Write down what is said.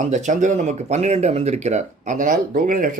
அந்த சந்திரன் நமக்கு 12 அமர்ந்திருக்கிறார். அதனால் ரோகிணி.